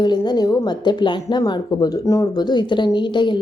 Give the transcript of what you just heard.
ನೀವು ಮತ್ತೆ ಪ್ಲ್ಯಾಂಟ್ನ ಮಾಡ್ಕೋಬೋದು. ನೋಡ್ಬೋದು, ಈ ಥರ ನೀಟಾಗಿ.